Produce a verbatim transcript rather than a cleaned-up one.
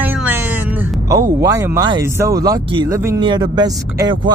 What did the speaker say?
Island. Oh, why am I so lucky living near the best air quality?